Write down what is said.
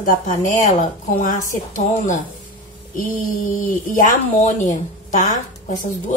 Da panela com a acetona e a amônia, tá? Com essas duas.